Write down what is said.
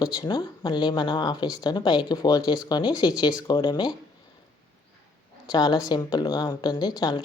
కుచ్చును మళ్ళీ మనం ఆఫీస్తో పైకి ఫోల్డ్ చేసుకొని స్టిచ్ చేసుకోవడమే. చాలా సింపుల్గా ఉంటుంది, చాలా.